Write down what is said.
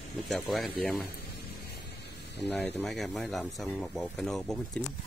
Chào các bác anh chị em. Hôm nay tôi mới làm xong một bộ cano 49.